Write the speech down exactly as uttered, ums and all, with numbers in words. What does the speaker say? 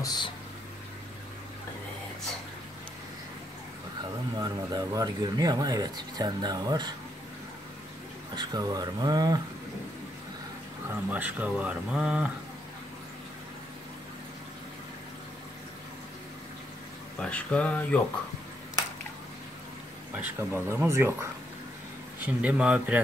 Evet. Bakalım var mı daha? Var görünüyor ama evet, bir tane daha var. Başka var mı? Bakalım başka var mı? Başka yok. Başka balığımız yok. Şimdi mavi prens.